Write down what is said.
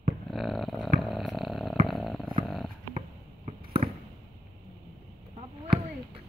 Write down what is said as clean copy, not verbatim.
Papa Willie.